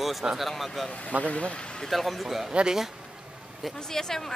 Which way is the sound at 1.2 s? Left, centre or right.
Left.